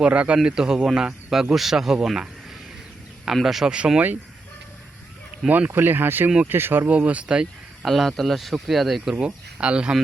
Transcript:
রাগান্বিত হব না বা গুসা হব না। আমরা সব সময় মন খুলে হাসি মুখে সর্ব অবস্থায় আল্লাহ তাআলার শুকরিয়া আদায় করব। আলহামদুলিল্লাহ।